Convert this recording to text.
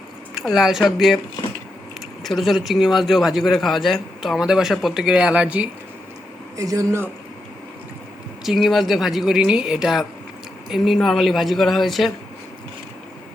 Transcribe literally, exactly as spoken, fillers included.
লাল শাক দিয়ে ছোটো ছোটো চিংড়ি মাছ দিয়েও ভাজি করে খাওয়া যায়। তো আমাদের বাসায় প্রত্যেকের অ্যালার্জি, এই জন্য চিংড়ি মাছ দিয়ে ভাজি করিনি, এটা এমনি নর্মালি ভাজি করা হয়েছে।